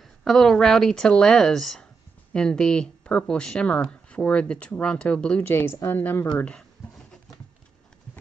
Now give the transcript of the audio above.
A little Rowdy Tellez in the purple shimmer for the Toronto Blue Jays, unnumbered.